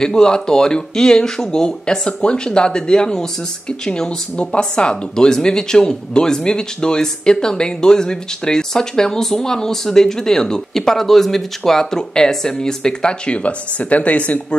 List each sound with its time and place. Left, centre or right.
0.0 s speech: centre